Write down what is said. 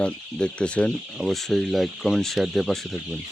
দেখতেছেন অবশ্যই like, comment, share দিয়ে পাশে থাকবেন।